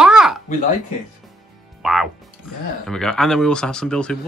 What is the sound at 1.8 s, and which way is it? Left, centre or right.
Speech, centre.